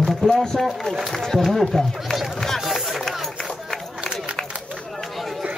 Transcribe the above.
Un applauso per Luca.